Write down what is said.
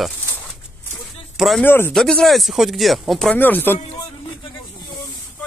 Промерзнет. Да без разницы хоть где. Он промерзнет, он...